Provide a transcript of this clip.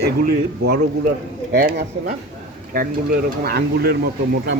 এগুলি বড়গুলোর ঠ্যাং আছে না, ঠ্যাংগুলো এরকম আঙ্গুলের মতো মোটা।